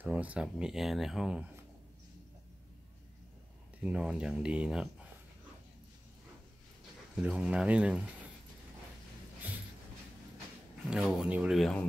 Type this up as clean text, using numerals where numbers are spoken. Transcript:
โทรศัพท์มีแอร์ในห้อง ที่นอนอย่างดีนะครับ ดูห้องน้ำนิดนึง โอ้นี่บริเวณห้อง